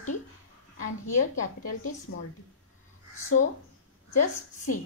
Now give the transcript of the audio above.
T and here capital T small t. So just see.